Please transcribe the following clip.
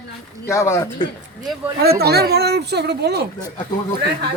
क्या बात। আরে তালের বড়ার উৎসব, এটা বলো। তোমাকে।